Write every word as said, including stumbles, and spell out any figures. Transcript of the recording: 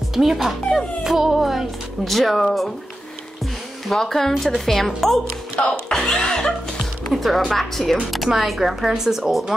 Give me your paw. Good boy. Job. Welcome to the fam. Oh! Oh! I throw it back to you. It's my grandparents' old one.